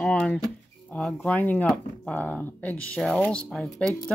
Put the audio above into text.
On grinding up eggshells. I've baked